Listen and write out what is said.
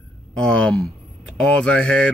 All I had